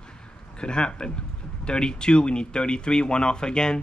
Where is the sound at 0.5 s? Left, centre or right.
Left.